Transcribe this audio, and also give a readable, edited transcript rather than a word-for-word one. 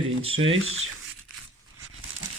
9, 6.